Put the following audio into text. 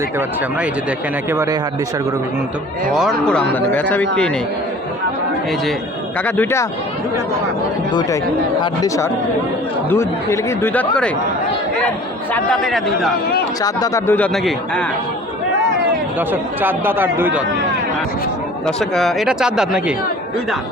দেখতে পাচ্ছি আমরা, এই যে দেখেন একেবারে হাড্ডিসার গরুগুলো কিন্তু ভরপুর আমদানি, বেচা বিক্রি নেই। এই যে কাকা দুইটাই হাড্ডি সার, দুই এটা কি দুই দাঁত করে? চার দাঁত, এটা দুই দাঁত। চার দাঁত আর দুই দাঁত নাকি? হ্যাঁ। দর্শক চার দাঁত আর দুই দাঁত। দর্শক এটা চার দাঁত নাকি? দুই দাঁত।